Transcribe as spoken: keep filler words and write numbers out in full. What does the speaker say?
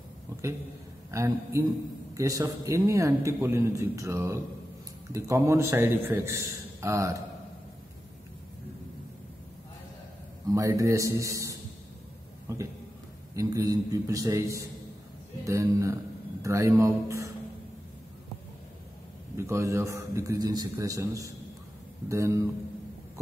Okay, and in case of any anticholinergic drug, the common side effects are mydriasis, okay, increase in pupil size, then dry mouth because of decreasing secretions, then.